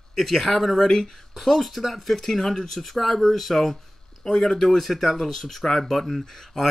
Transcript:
If you haven't already, close to that 1,500 subscribers, so all you got to do is hit that little subscribe button.